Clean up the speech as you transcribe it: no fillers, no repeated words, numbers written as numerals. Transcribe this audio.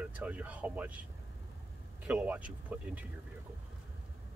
It tells you how much kilowatts you've put into your vehicle.